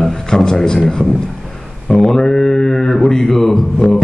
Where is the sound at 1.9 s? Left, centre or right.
Centre.